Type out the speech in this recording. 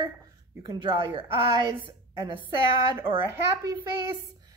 You can draw your eyes and a sad or a happy face.